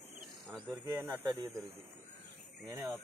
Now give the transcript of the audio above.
మనకు దొరికే అట్టడిగే దొరుకుతాయి. నేనే.